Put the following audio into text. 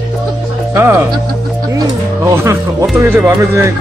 아, 어떤 게 제일 마음에 드냐?